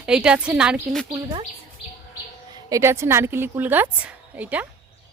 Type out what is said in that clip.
এইটা আছে নারকেলি কুল গাছ, এটা আছে নারকেলি কুল গাছ এইটা।